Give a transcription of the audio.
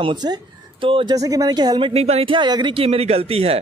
मुझसे। तो जैसे कि मैंने कि हेलमेट नहीं पहनी थी, I agree कि मेरी गलती है।